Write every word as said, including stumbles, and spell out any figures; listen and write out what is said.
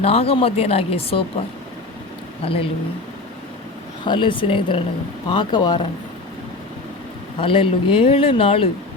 நாகமத்தியனாகிய சோப்பார். ஹல்லேலூயா. ஹல்லே சிநேகிதரனுங்க பார்க்க வராங்க. ஹல்லேலூயா. ஏழு நாள்.